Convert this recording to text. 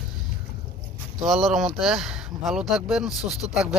তো আল্লাহর রহমতে ভালো থাকবেন, সুস্থ থাকবেন।